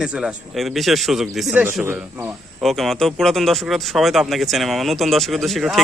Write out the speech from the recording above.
চলে আসবো। একদম বিশেষ সুযোগ দিচ্ছেন দর্শক বিশেষ সুযোগ, মামা। ওকে মামা, তো পুরাতন দর্শকরা তো সবাই তো আপনাকে চেনে মামা, নতুন দর্শকের উদ্দেশ্যে একটু।